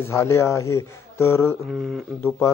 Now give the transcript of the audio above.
झाले आहे. तर दुपार.